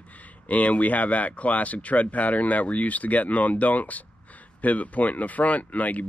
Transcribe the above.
And we have that classic tread pattern that we're used to getting on Dunks. Pivot point in the front, Nike.